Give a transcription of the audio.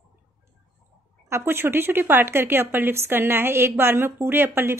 आपको छोटे छोटे पार्ट करके अपर लिप्स करना है, एक बार में पूरे अपर लिप्स।